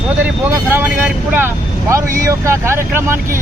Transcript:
సోదరి భోగ శ్రావణి గారికి కూడా వారు ఈ యొక్క కార్యక్రమానికి.